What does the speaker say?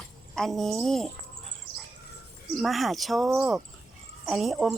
อันนี้ มหาโชค อันนี้อม